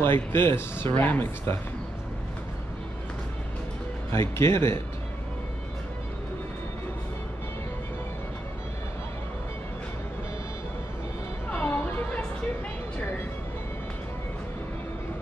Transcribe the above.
Like this ceramic stuff. I get it. Oh, look at this cute manger.